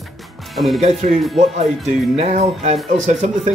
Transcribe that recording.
I'm going to go through what I do now and also some of the things